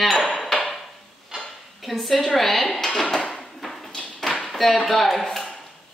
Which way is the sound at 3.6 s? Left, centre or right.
Centre.